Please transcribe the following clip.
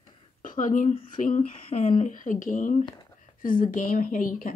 Plugin thing and a game. This is the game. Yeah, you can't.